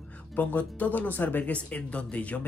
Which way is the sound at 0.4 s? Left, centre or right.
Left.